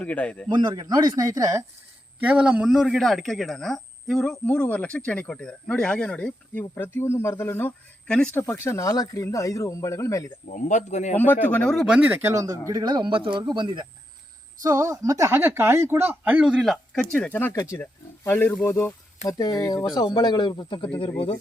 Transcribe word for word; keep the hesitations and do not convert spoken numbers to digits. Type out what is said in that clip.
ಗಿಡ ಇದೆ. ಮುನ್ನೂರು ಗಿಡ. ನೋಡಿ ಸ್ನೇಹಿತರೆ, ಕೇವಲ ಮುನ್ನೂರು ಗಿಡ ಅಡಿಕೆ ಗಿಡನ ಇವರು ಮೂರುವರೆ ಲಕ್ಷಕ್ಕೆ ಚೇಣಿ ಕೊಟ್ಟಿದ್ದಾರೆ. ನೋಡಿ, ಹಾಗೆ ನೋಡಿ, ಇವು ಪ್ರತಿಯೊಂದು ಮರದಲ್ಲೂ ಕನಿಷ್ಠ ಪಕ್ಷ ನಾಲ್ಕರಿಂದ ಐದು ಒಂಬಳೆಗಳ ಮೇಲಿದೆ. ಒಂಬತ್ತು ಗೊನೆ. ಒಂಬತ್ತು ಗೊನೆವರೆಗೂ ಬಂದಿದೆ. ಕೆಲವೊಂದು ಗಿಡಗಳಲ್ಲಿ ಒಂಬತ್ತುವರೆಗೂ ಬಂದಿದೆ. ಸೊ ಮತ್ತೆ ಹಾಗೆ ಕಾಯಿ ಕೂಡ ಅಳ್ಳುದ್ರಿಲ್ಲ, ಕಚ್ಚಿದೆ, ಚೆನ್ನಾಗಿ ಕಚ್ಚಿದೆ. ಅಳ್ಳಿರ್ಬೋದು, ಮತ್ತೆ ಹೊಸ ಒಂಬಳೆಗಳು ಇರ್ತಕ್ಕಂಥದ್ದು ಇರ್ಬೋದು.